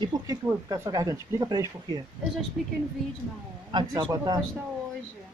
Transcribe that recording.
E por que que eu vou ficar sua garganta? Explica pra eles por quê. Eu já expliquei no vídeo, meu amor. No Ah, que você vai vídeo que eu vou botar? postar hoje.